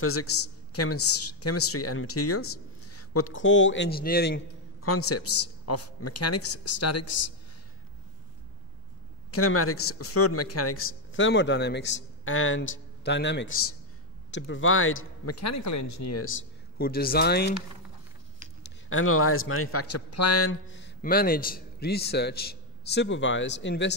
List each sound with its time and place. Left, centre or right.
0.0 s a woman's voice: left
9.3 s a man's voice: left
18.9 s a man's voice: left